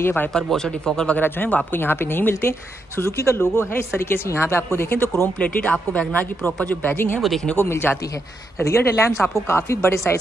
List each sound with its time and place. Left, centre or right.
0.0 s speech: left
0.3 s speech: centre
1.2 s a woman's voice: left
3.0 s speech: left
5.4 s a woman's voice: left
7.2 s speech: centre
7.5 s a woman's voice: left
8.6 s speech: left